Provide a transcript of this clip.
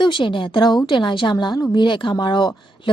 သူ့ရှင်နဲ့သရဦးတင်လိုက်ရမလားလို့မေးတဲ့အခါမှာတော့